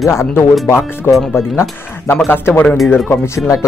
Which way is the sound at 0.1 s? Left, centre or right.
Left.